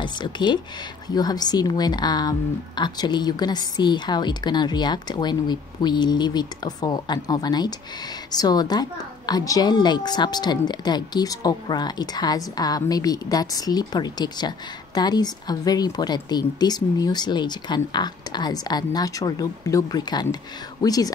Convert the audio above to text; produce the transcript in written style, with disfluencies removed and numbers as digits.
Okay, you have seen when actually you're gonna see how it's gonna react when we leave it for an overnight. So that a gel-like substance that gives okra, it has maybe that slippery texture. That is a very important thing. This mucilage can act as a natural lubricant, which is